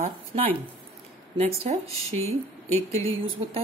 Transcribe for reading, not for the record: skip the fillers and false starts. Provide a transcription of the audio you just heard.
Flying. Next है she, एक के लिए यूज होता है।